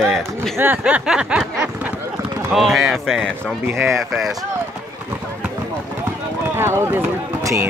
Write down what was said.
Don't half-ass. Don't be half-ass. How old is he? 10.